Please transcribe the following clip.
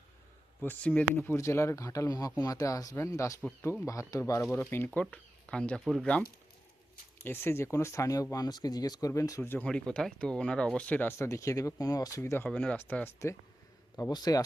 পশ্চিম মেদিনীপুর জেলার ঘাটাল মহকুমাতে আসবেন, দাসপুর 2 7212 12 পিনকোড, খাঞ্জাপুর গ্রাম। এসে যে কোনো স্থানীয় মানুষকে জিজ্ঞেস করবেন সূর্য ঘড়ি কোথায়, তো ওনারা অবশ্যই রাস্তা দেখিয়ে দেবে, কোনো অসুবিধা হবে না রাস্তা আসতে। তো অবশ্যই।